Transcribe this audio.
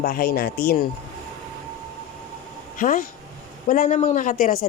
Bahay natin. Ha? Wala namang nakatira sa